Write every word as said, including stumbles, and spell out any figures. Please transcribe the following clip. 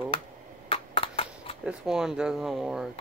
This one doesn't work.